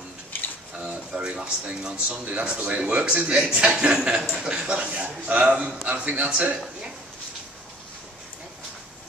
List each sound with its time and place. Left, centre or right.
0.7 s speech: right
2.0 s a man's voice: right
3.4 s a man's voice: centre
5.9 s a man's voice: right